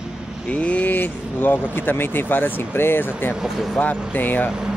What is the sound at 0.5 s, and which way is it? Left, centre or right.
Speech, left.